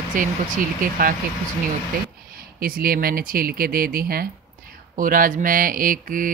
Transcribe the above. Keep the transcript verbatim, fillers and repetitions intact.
बच्चे इनको छील के खा के खुश नहीं होते, इसलिए मैंने छील के दे दी हैं। और आज मैं एक।